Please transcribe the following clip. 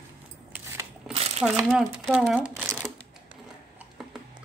खाने में अच्छा है।